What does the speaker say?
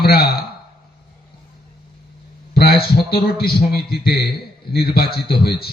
আমরা প্রায় 17টি সমিতিতে নির্বাচিত হয়েছি।